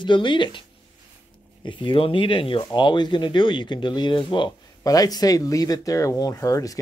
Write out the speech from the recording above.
Delete it. If you don't need it and you're always going to do it, you can delete it as well. But I'd say leave it there. It won't hurt. It's